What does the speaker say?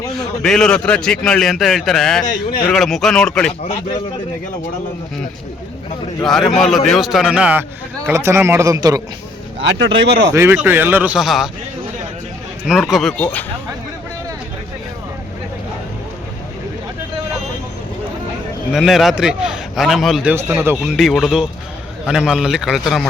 ಬೇಲೂರು ಹತ್ರ ಚೀಕ್ನಹಳ್ಳಿ ಅಂತ ಹೇಳ್ತಾರೆ. ಇವರುಗಳ ಮುಖ ನೋಡ್ಕೊಳ್ಳಿ. ಆರೆಮಹಲ್ ದೇವಸ್ಥಾನನ ಕಳ್ಳತನ ಮಾಡದಂಥವ್ರು. Auto driver. ದಯವಿಟ್ಟು ಎಲ್ಲರೂ ಸಹ ನೋಡ್ಕೋಬೇಕು. ನಿನ್ನೆ ರಾತ್ರಿ ಆನೆಮಹಲ್ ದೇವಸ್ಥಾನದ ಹುಂಡಿ ಒಡೆದು ಆನೆಮಹಲ್ನಲ್ಲಿ ಕಳ್ಳತನ.